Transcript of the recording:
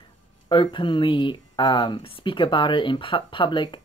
openly speak about it in public.